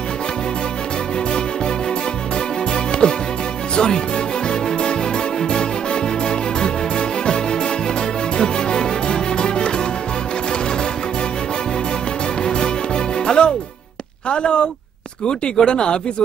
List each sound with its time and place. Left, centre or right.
3.0 s music: left
3.7 s speech: left
4.5 s music: left
8.4 s music: left
12.4 s music: left
14.3 s a sound: left
15.2 s speech: left